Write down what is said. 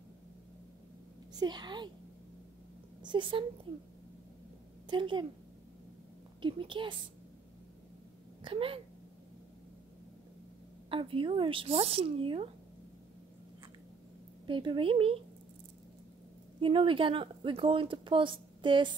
Say hi. Say something. Tell them. Give me a kiss. Come on. Our viewers watching you. Baby Remy. You know we're going to post this.